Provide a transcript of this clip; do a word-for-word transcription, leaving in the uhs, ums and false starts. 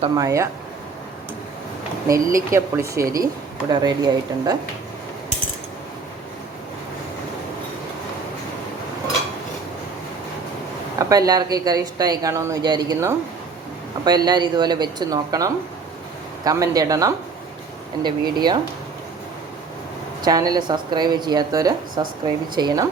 മായ നെല്ലിക്ക പുളിശ്ശേരി ഇവിടെ റെഡി ആയിട്ടുണ്ട്. അപ്പോൾ എല്ലാവർക്കും ഈ കറി ഇഷ്ടമായി കാണുമെന്ന് വിചാരിക്കുന്നു. അപ്പോൾ എല്ലാവരും ഇതുപോലെ വെച്ച് നോക്കണം, കമന്റ് ഇടണം. എന്റെ video channel subscribe ചെയ്യാത്തവർ സബ്സ്ക്രൈബ് ചെയ്യണം.